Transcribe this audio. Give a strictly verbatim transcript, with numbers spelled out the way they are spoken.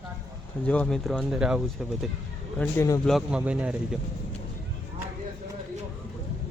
તો જો મિત્રો, અંદર આવું છે બધું. કન્ટિન્યુ બ્લોગમાં બન્યા રહેજો.